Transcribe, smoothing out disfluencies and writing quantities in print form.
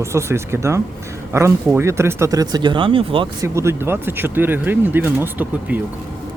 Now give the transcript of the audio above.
Сосиски, да? Ранкові 330 грамів, в акції будуть 24 гривні 90 копійок.